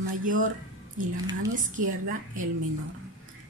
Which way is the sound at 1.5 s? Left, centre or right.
Right.